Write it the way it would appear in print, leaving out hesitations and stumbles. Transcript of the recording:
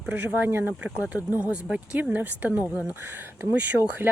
Проживання, наприклад, одного з батьків не встановлено, тому що ухиляється.